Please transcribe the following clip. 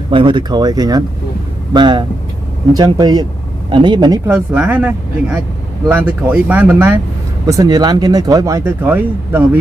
បើមើលទៅក្រោយឃើញអត់បាទអញ្ចឹងពេលអានេះផ្លូវសាលាណាយើងអាចឡានទៅក្រោយបានប៉ុន្តែបើសិនជាឡានគេនៅក្រោយបងឯងទៅក្រោយដឹង។